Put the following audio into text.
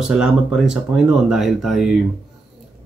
Salamat pa rin sa Panginoon dahil tayo